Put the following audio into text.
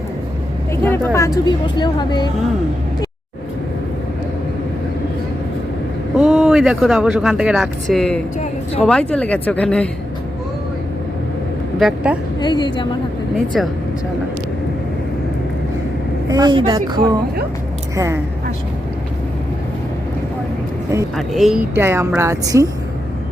এখানে পা চুবিয়ে বসলেও হবে। ওই দেখো তাপস ওখান থেকে রাখছে, সবাই চলে গেছে ওখানে। ব্যাগটা এই যে আমার হাতে। নিচো, চলো। এই দেখো, হ্যাঁ, আর এইটাই আমরা আছি।